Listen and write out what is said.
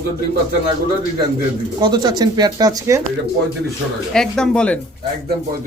ডিম বাচ্চা না করলে রিটার্ন দিয়ে দিবে। কত চাচ্ছেন পেয়ারটা আজকে? এটা 3500 টাকা। একদম বলেন। একদম।